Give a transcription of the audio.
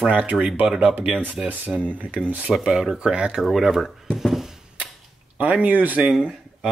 Refractory butted up against this and it can slip out or crack or whatever. I'm using